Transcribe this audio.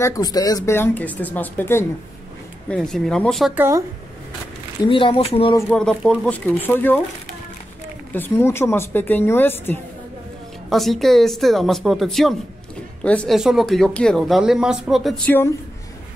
Que ustedes vean que este es más pequeño. Miren, si miramos acá y miramos uno de los guardapolvos que uso yo, es mucho más pequeño este. Así que este da más protección. Entonces eso es lo que yo quiero, darle más protección.